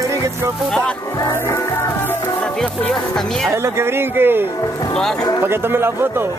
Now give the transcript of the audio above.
Brinque, hijo de puta. La piel curiosa esta mierda. Ahí lo que brinque. Para que tome la foto.